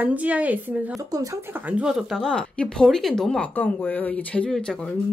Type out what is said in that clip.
반지하에 있으면서 조금 상태가 안 좋아졌다가 이게 버리기엔 너무 아까운 거예요. 이게 제조일자가